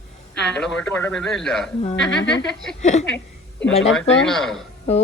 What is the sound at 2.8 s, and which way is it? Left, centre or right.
Speech, left.